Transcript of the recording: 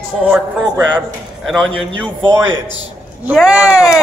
Cohort program and on your new voyage. Yay!